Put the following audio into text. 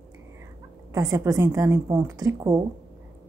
Tá se apresentando em ponto tricô.